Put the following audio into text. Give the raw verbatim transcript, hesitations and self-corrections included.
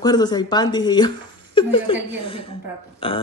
Acuerdo si hay pan, dije yo. No, yo aquel día lo fui a comprar. Ah.